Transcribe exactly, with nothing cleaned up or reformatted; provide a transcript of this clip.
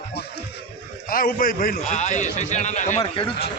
આ ઉભય ભાઈનું. તમારે ખેડૂત છે.